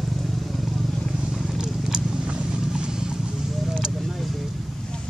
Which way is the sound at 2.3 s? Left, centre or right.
Right.